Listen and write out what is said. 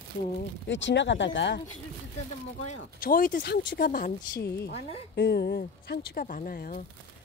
여기 지나가다가. 상추를 뜯어서 먹어요. 저희도 상추가 많지. 많아? 응, 상추가 많아요.